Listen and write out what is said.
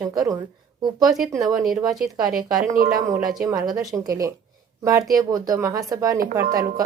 करून उपस्थित नवनिर्वाचित कार्यकारिणीला मोलाचे मार्गदर्शन केले. भारतीय बौद्ध महासभा निफाड तालुका.